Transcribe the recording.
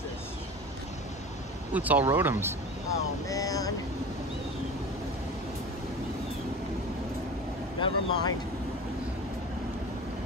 Ooh, it's all Rotoms. Oh, man. Never mind.